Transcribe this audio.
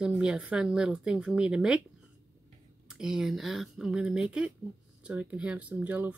Going to be a fun little thing for me to make, and I'm going to make it so I can have some Jello.